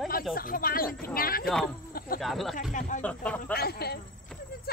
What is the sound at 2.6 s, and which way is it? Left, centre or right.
Speech, left.